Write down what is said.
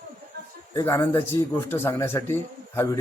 एक आनंदाची गोष्ट सांगण्यासाठी हा व्हिडिओ.